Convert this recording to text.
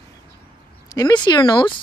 Let me see your nose.